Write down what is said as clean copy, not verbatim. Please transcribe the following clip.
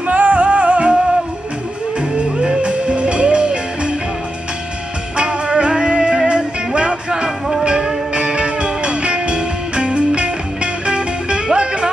More. All right, welcome home. Welcome.